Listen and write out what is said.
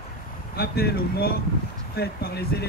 Appel aux morts fait par les élèves.